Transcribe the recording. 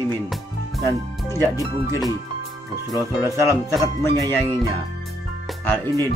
Dan tidak dipungkiri Rasulullah SAW sangat menyayanginya. Hal ini.